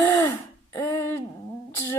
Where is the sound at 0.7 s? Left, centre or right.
Centre.